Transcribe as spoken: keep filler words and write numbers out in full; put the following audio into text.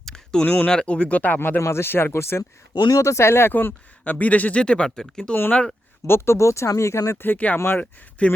তো উনি ওনার অভিজ্ঞতা আপনাদের মাঝে শেয়ার করছেন। উনিও তো চাইলে এখন বিদেশে যেতে পারতেন, কিন্তু ওনার বক্তব্য হচ্ছে আমি এখানে থেকে আমার ফ্যামিলি।